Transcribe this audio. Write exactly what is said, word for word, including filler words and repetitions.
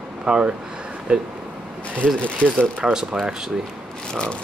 Power. It, here's, here's the power supply actually. Uh,